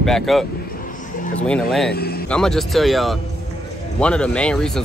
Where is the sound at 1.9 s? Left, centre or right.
Left.